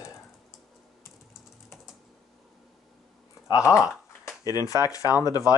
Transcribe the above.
Aha! It in fact found the device.